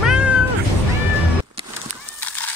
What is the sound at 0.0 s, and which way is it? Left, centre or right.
Cat, centre.